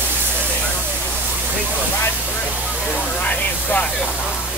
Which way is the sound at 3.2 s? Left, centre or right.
Left.